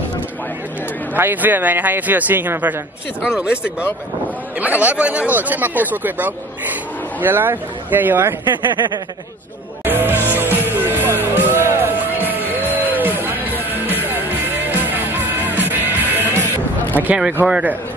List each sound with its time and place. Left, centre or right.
1.1 s speech: right
3.2 s speech: centre; by 8.4 s right
9.8 s music: right
17.0 s speech: right